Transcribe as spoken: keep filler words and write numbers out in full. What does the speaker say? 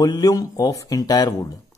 Volume of entire wood.